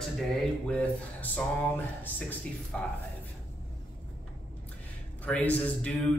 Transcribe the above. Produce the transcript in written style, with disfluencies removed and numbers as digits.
Today with Psalm 65. Praise is due